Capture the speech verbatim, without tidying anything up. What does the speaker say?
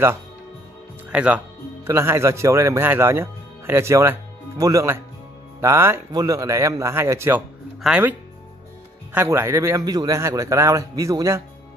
Giờ hai giờ, tức là hai giờ chiều, đây là mười hai giờ nhé, hai giờ chiều này, vô lượng này. Đấy, vô lượng để em là hai giờ chiều, hai mic, hai củ đẩy đây, em ví dụ đây, hai củ đẩy cloud đây, ví dụ nhá.